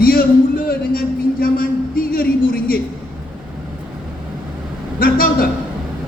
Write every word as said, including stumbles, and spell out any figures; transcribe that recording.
Dia mula dengan pinjaman tiga ribu ringgit. Nak tahu tak?